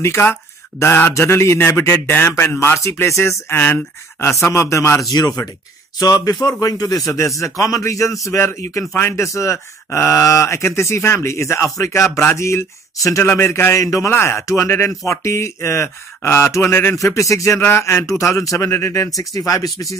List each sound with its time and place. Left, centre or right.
0.2 s speech: left
2.0 s speech: left
4.5 s speech: left
5.1 s speech: left
7.2 s speech: left
13.2 s speech: left
13.8 s speech: left
14.1 s speech: left
17.0 s speech: left
17.6 s speech: left
18.0 s speech: left